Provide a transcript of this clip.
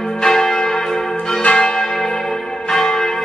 (no speech)